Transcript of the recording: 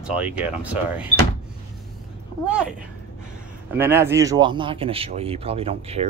That's all you get, I'm sorry. All right. And then as usual, I'm not gonna show you, you probably don't care.